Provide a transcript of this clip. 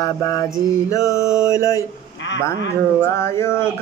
Baji loi loi banjo ayo.